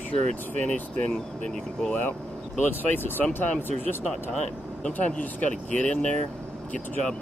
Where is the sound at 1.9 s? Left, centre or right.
Left.